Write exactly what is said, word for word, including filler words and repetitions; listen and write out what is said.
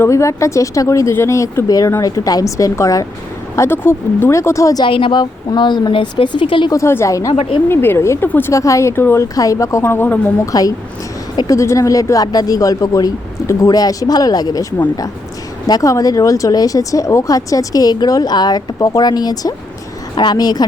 রবিবারটা চেষ্টা করি দুজনেই একটু বেরোনোর, একটু টাইম স্পেন্ড করার। হয়তো খুব দূরে কোথাও যাই না বা কোনো মানে স্পেসিফিক্যালি কোথাও যাই না, বাট এমনি বেরোই, একটু ফুচকা খাই, একটু রোল খাই, বা কখনো কখনো মোমো খাই, একটু দুজনে মিলে একটু আড্ডা দিই, গল্প করি, একটু ঘুরে আসি, ভালো লাগে বেশ মনটা। দেখো আমাদের রোল চলে এসেছে। ও খাচ্ছে আজকে এগ রোল আর একটা পকোড়া নিয়েছে, আর আমি এখানে।